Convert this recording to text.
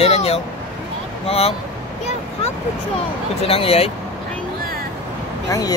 Đang nhiều. Ngon không? Yeah, Paw Patrol. Tôi xin ăn gì vậy? Ăn gì?